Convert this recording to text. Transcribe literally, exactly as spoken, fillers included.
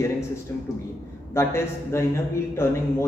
Steering system to be. That is, the inner wheel turning more.